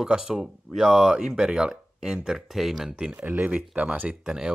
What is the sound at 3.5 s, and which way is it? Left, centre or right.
Speech, right.